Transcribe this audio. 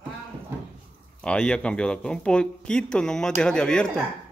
Ahí ya cambió la cosa. Un poquito nomás, déjale abierto.